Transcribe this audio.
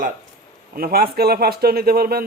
আপনি 5 কালার 5টাও নিতে পারবেন।